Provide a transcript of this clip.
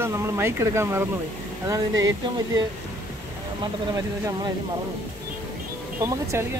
നമ്മൾ മൈക്ക് എടുക്കാൻ മറന്നുപോയി. അതാണ് ഇതിന്റെ ഏറ്റവും വലിയ മണ്ടത്തരം പറ്റിയെന്ന് വെച്ചാൽ നമ്മളതിന് മറന്നു. അപ്പം നമുക്ക് ചളി.